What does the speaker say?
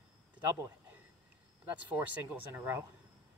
to double it. But that's 4 singles in a row.